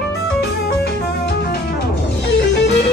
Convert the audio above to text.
(no speech)